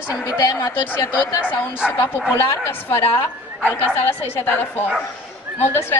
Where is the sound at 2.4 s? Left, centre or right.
Left.